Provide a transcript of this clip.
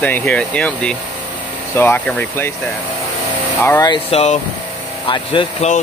Thing here empty, so I can replace that. All right, so I just closed.